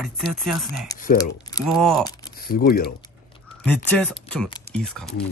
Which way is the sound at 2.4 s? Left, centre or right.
Left.